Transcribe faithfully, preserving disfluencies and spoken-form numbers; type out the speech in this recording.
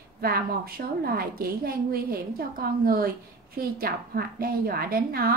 Và một số loài chỉ gây nguy hiểm cho con người khi chọc hoặc đe dọa đến nó.